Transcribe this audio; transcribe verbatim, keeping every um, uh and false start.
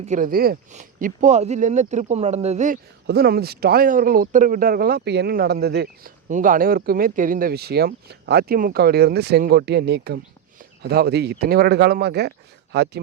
இருக்கிறது. இப்போது அதில் என்ன திருப்பம் நடந்தது? அதுவும் நமது ஸ்டாலின் அவர்கள் உத்தரவிட்டார்கள்னா இப்போ என்ன நடந்தது? உங்கள் அனைவருக்குமே தெரிந்த விஷயம், அதிமுகவிலிருந்து செங்கோட்டையன் நீக்கம். அதாவது இத்தனை வருட காலமாக அதிமுக.